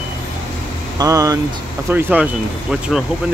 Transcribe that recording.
And a 3000, which we're hoping